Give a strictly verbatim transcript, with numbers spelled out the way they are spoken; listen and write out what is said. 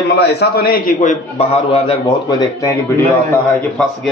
मतलब ऐसा तो नहीं कि कोई बाहर उहार जाकर बहुत कोई देखते हैं कि वीडियो आता है कि फंस गया।